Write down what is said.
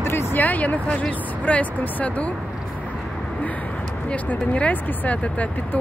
Друзья, я нахожусь в райском саду. Конечно, это не райский сад, это